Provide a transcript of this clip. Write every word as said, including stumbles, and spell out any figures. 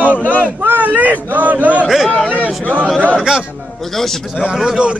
Police. Prakash. Prakash.